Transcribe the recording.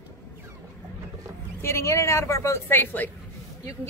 Getting in and out of our boat safely. You can